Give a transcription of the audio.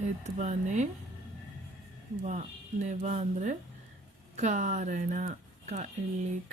ಎತ್ವ ನೆ ವ, ನೆವ ಅಂದರೆ ಕಾರಣ. ಇಲ್ಲಿ.